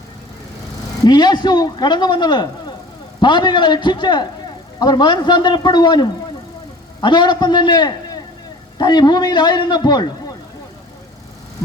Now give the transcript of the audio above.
ഈ യേശു കടന്നു വന്നത് പാപികളെ രക്ഷിച്ച് അവർ മാനസാന്തരപ്പെടുവാനും അതോടൊപ്പം തന്നെ തനി ഭൂമിയിലായിരുന്നപ്പോൾ.